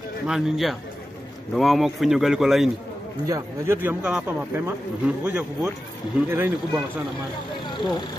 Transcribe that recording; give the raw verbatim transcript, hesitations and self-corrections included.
Man, ni njaa. Ndio maana kufinya ugali kwa laini. Njaa. Unajua tuliamka hapa mapema, Mhm. kuja kuvote. Mhm. Ile laini kubwa sana man. So.